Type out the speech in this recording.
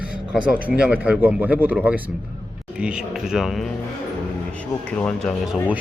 가서 중량을 달고 한번 해보도록 하겠습니다. 22장에 15kg 한 장에서.